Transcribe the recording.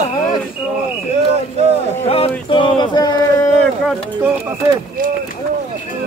Kato base, kato base.